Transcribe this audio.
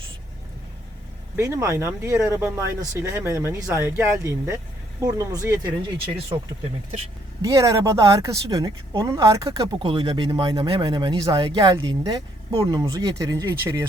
Benim aynam diğer arabanın aynasıyla hemen hemen hizaya geldiğinde burnumuzu yeterince içeri soktuk demektir. Diğer arabada arkası dönük, onun arka kapı koluyla benim aynam hemen hemen hizaya geldiğinde burnumuzu yeterince içeriye